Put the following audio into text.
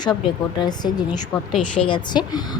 সব ডেকোরেটার্সের জিনিসপত্র এসে গেছে।